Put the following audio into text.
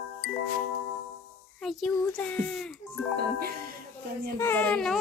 Ayuda. Ah, no.